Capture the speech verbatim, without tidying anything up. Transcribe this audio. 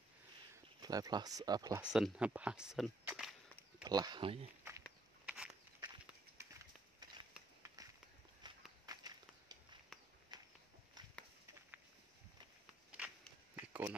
ផ្លែផ្លាស់ផ្លាស់សិនផាសិនផ្លាស់ហើយកូន។